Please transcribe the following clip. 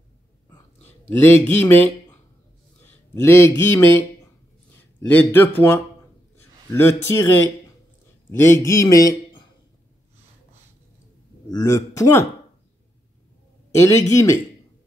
Les guillemets, les guillemets, les deux points, le tiret, les guillemets, le point et les guillemets.